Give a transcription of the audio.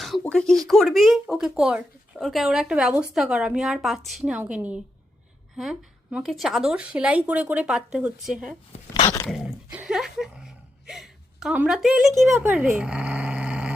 ওকে কি করবি ওকে কর, ওকে ওরা একটা ব্যবস্থা কর, আমি আর পাচ্ছি না ওকে নিয়ে। হ্যাঁ, আমাকে চাদর সেলাই করে করে পাততে হচ্ছে। হ্যাঁ, কামড়াতে এলে কি ব্যাপার রে?